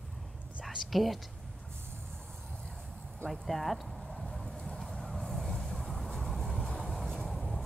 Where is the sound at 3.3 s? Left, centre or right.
Centre.